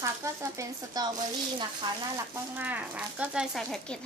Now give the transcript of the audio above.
ค่ะก็จะเป็นสตรอเบอรี่นะคะ น่ารักมากๆนะก็จะใส่แพ็กเกจ